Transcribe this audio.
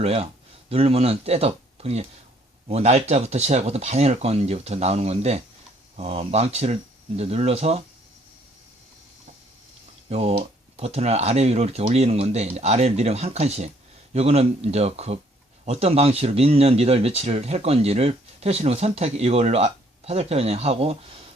눌러요. 누르면은 setup, 그게 뭐 날짜부터 시작하고 어떤 방향을 건지부터 나오는 건데, 망치를 이제 눌러서 요 버튼을 아래 위로 이렇게 올리는 건데, 아래로 내리면 한 칸씩. 요거는 이제 그 어떤 방식으로 몇 년, 몇월, 며칠을 할 건지를 표시하는 선택, 이걸로 화살표 하고.